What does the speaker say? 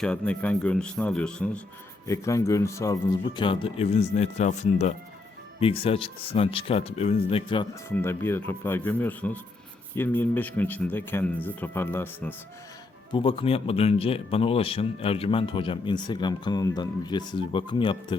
Kağıdın ekran görüntüsünü alıyorsunuz. Ekran görüntüsü aldığınız bu kağıdı evinizin etrafında bilgisayar çıktısından çıkartıp evinizin etrafında bir yere toprağa gömüyorsunuz. 20-25 gün içinde kendinizi toparlarsınız. Bu bakımı yapmadan önce bana ulaşın. Ercüment Hocam Instagram kanalından ücretsiz bir bakım yaptırın.